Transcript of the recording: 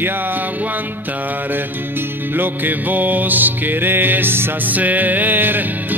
Aguantar lo que vos querés hacer.